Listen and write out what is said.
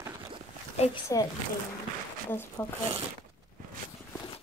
Except this pocket.